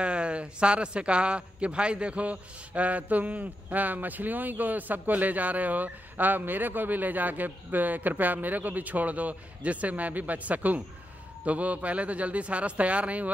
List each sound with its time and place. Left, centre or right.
0.0 s a man's voice: right